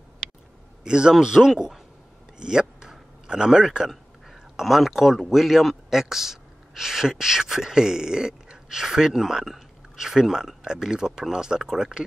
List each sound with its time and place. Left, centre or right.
0.8 s a man's voice: centre
2.8 s a sound: centre
3.9 s speech: centre